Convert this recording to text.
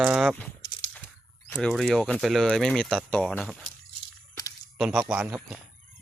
ครับ เรียวๆกันไปเลยไม่มีตัดต่อนะครับ ต้นผักหวานครับเนี่ย